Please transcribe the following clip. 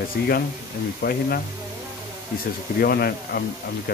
Me sigan en mi página y se suscriban a mi canal.